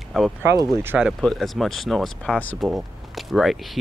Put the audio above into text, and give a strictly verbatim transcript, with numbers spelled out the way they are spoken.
I would probably try to put as much snow as possible right here.